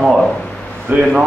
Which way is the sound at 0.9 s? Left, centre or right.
Right.